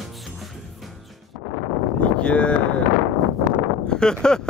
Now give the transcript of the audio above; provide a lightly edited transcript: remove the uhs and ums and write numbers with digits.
Nickel.